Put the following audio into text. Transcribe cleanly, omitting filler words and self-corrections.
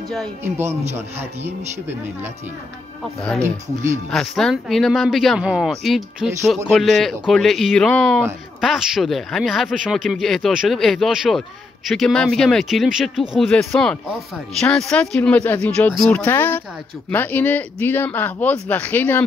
این بانو جان هدیه می‌شه به ملت ایران. بله. این پولی نیست. اصلا اینو من بگم ها، این تو کل ایران پخش شده. همین حرف شما که می‌گه اهدا شده، اهدا شد. چون که من می‌گم کلیم شه تو خوزستان، چند صد کیلومتر از اینجا دورتر. من اینو دیدم اهواز و خیلی هم.